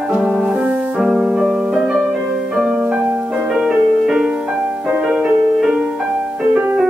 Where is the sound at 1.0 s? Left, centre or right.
Centre.